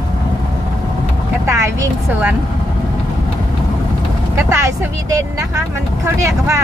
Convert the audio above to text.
กระต่ายวิ่งสวน กระต่ายสวีเดนนะคะ มันเขาเรียกว่า